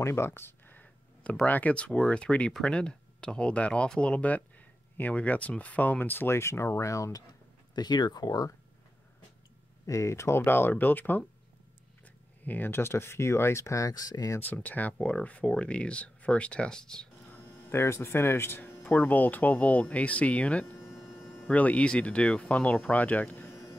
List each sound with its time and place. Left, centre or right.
0.0 s a sound: left
1.4 s speech: left
7.7 s speech: left
9.8 s speech: left
12.4 s speech: left
14.4 s speech: left
17.3 s speech: left